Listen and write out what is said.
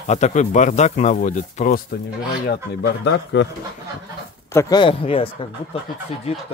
А такой бардак наводит, просто невероятный бардак. Такая грязь, как будто тут сидит